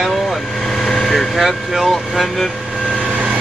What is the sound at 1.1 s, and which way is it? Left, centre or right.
Speech, centre.